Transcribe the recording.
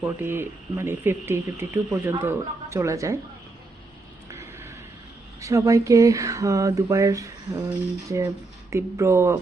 40 মানে 50, 52 পর্যন্ত চলে যায়। সবাইকে দুবাইয়ের যে তীব্র